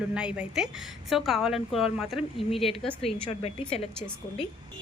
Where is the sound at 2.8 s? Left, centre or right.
Left.